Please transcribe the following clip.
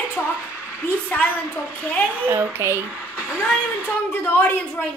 Talk. Be silent, okay? Okay. I'm not even talking to the audience right